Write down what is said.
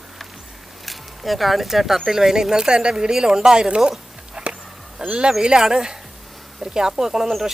ഞാൻ കാണിച്ച turtle wine ഇന്നലത്തെ എൻ്റെ വീഡിയോയിലുണ്ടായിരുന്നു. നല്ല വെയിലാണ്, ഒരു ക്യാപ്പ് വെക്കണമെന്നുണ്ട്.